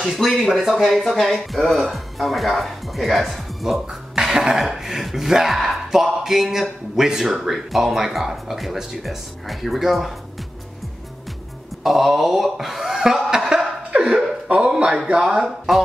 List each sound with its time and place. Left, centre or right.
0.0 s speech: centre
11.8 s speech: centre; by 15.4 s right
15.4 s speech: centre